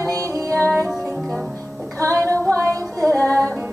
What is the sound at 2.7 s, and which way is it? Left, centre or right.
Music, right.